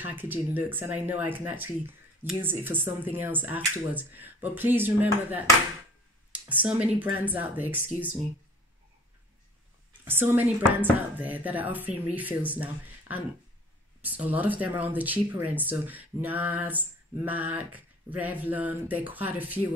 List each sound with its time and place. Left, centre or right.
0.0 s speech: centre
10.0 s speech: centre
14.0 s speech: centre